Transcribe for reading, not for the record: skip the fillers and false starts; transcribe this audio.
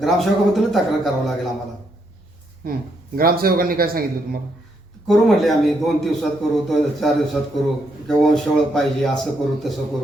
ग्रामसेवकाबद्दल तक्रार करावं लागेल आम्हाला. ग्रामसेवकांनी काय सांगितलं तुम्हाला? करू म्हटले आम्ही, 2 दिवसात करू, 4 दिवसात करू, किंवा वंशावळ पाहिजे, असं करू, तसं करू.